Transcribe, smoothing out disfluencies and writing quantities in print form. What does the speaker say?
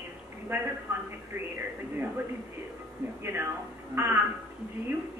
You guys are content creators. Like, this is what you do. Yeah. You know? Do you